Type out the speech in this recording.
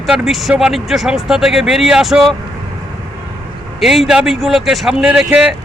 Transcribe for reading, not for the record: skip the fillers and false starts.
বিশ্ব বাণিজ্য সংস্থা থেকে বেরিয়ে আসো, এই দাবিগুলোকে সামনে রেখে।